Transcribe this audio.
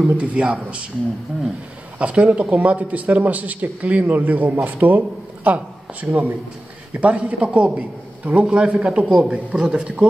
Τη διάβρωση. Αυτό είναι το κομμάτι της θέρμανσης και κλείνω λίγο με αυτό. Α, συγγνώμη. Υπάρχει και το κόμπι, το Long Life 100 κόμπι, προστατευτικό.